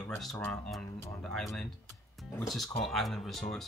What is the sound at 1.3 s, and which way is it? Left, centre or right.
Speech, centre.